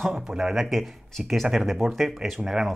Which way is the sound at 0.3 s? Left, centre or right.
Centre.